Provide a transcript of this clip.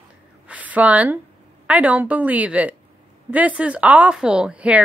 Fun? I don't believe it. This is awful, Harry.